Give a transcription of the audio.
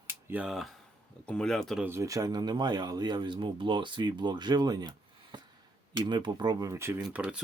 Я акумулятора, звичайно, немає, але я візьму свій блок живлення, і ми попробуємо, чи він працює.